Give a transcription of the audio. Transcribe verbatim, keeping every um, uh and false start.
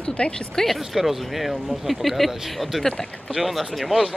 Tutaj wszystko jest. Wszystko rozumieją, można pogadać o tym, To tak, po że u nas nie można.